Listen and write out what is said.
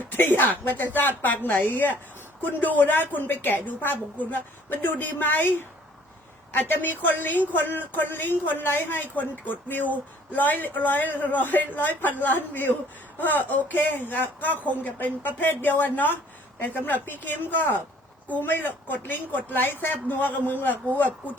จะอยากมาจะชาติปากไหนอ่ะคุณดูนะคุณไปแกะดูภาพของคุณว่า มันดูดีไหม อาจจะมีคนลิงก์คนลิงก์คนไลค์ให้คนกดวิวร้อยร้อยร้อยร้อยพันล้านวิวก็โอเคก็คงจะเป็นประเภทเดียวกันเนาะแต่สำหรับพี่คิมก็กูไม่กดลิงก์กดไลค์แซบนัวกับมึงหรอกกูแบบกู